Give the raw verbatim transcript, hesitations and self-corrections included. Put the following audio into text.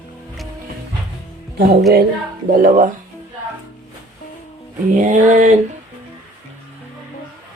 Towel, dalawa. Ayan.